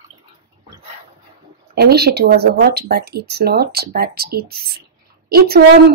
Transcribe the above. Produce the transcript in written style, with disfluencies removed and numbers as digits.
I wish it was hot, but it's not, but it's warm.